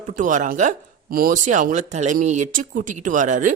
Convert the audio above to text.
வராங்க. மோசே அவங்கள தலைமையை ஏற்று கூட்டிக்கிட்டு வராரு.